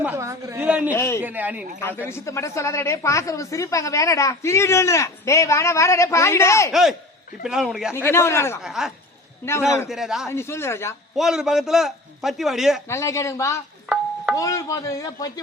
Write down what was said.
இதான் அண்ணி. என்ன அண்ணி, அந்த விஷயத்தை மட்டும் சொல்லாதடா டேய், பாக்குறவங்க சிரிப்பாங்க, வேணாடா. சிரிக்கிட்டு. டேய் வேணா வேணா டேய் பாவி டேய். ஏய், இப்ப என்ன உனக்கு? நீங்க என்ன ஒரு நாடகம்? ஆ? என்ன என்ன ஊர் தெரியாதா? நீ சொல்லு ராஜா. போலூர் பக்கத்துல பத்திவாடி. நல்லா கேளுங்கப்பா. போலூர் பாத்துறீங்களா பத்தி.